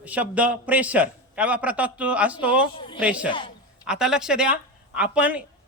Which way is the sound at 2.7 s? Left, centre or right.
Left.